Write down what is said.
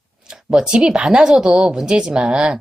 뭐 집이 많아서도 문제지만.